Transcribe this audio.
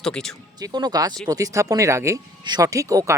কিছু। যে কোনো গাছ প্রতিস্থাপনের আগে সঠিক ও